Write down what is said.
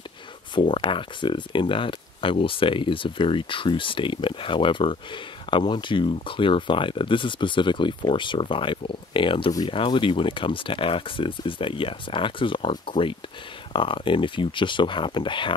for axes, and that, I will say, is a very true statement. However, I want to clarify that this is specifically for survival, and the reality when it comes to axes is that yes, axes are great, and if you just so happen to have